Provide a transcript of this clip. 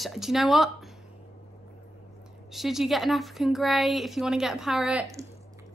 Do you know what? Should you get an African grey if you want to get a parrot?